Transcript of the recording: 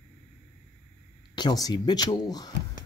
Kelsey Mitchell.